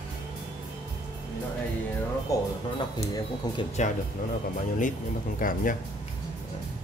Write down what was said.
Loại này nó cổ rồi, nó nọc thì em cũng không kiểm tra được nó là khoảng bao nhiêu lít, nhưng mà thông cảm nhá.